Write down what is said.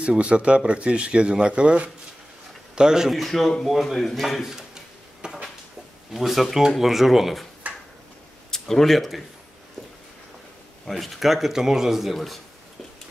Высота практически одинаковая. Также еще можно измерить высоту лонжеронов рулеткой. Значит, как это можно сделать?